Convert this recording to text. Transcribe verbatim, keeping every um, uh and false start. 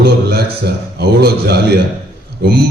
ரிலாக்ஸாக, அவ்வளோ ஜாலியாக, ரொம்ப.